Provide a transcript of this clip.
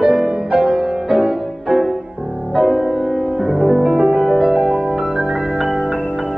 (no speech)